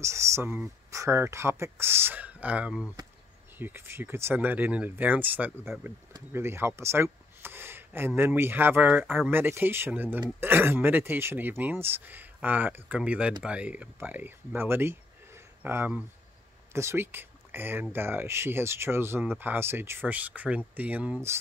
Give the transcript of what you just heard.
Some prayer topics. If you could send that in advance, that would really help us out. And then we have our meditation, and the meditation evenings going to be led by Melody this week. And she has chosen the passage 1 Corinthians.